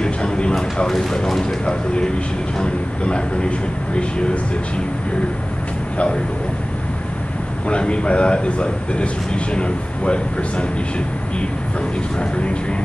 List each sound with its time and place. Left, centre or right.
0.0 s speech: centre
7.6 s speech: left